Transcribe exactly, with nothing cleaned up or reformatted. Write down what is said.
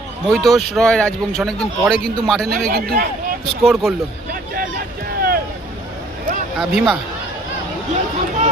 মহিতোষ রয় রাজবংশী অনেকদিন পরে কিন্তু মাঠে নেমে কিন্তু স্কোর করলো। ভীমা।